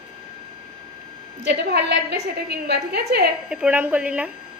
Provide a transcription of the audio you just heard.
যেটা ভাল লাগবে সেটা কিনবা, ঠিক আছে? প্রণাম করলি না?